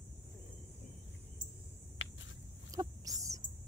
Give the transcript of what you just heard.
Oops.